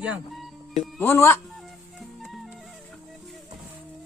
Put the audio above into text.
Jang. Mohon, Wak.